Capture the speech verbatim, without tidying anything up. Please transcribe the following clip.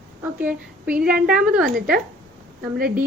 Okay, പിന്നെ രണ്ടാമത് വന്നിട്ട് നമ്മുടെ ഡി.